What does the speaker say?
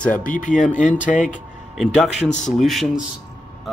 It's a BPM intake, Induction Solutions.